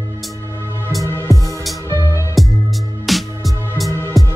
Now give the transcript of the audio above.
(no speech)